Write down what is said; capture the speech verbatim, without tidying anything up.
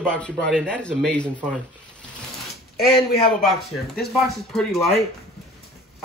Box you brought in. That is amazing find. And we have a box here. This box is pretty light.